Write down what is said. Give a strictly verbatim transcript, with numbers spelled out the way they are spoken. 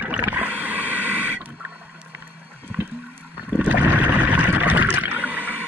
(no speech)